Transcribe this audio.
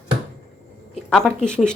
আবার কিশমিশ।